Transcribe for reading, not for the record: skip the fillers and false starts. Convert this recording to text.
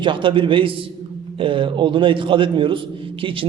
Nikahta bir beis olduğuna itikad etmiyoruz ki içinde.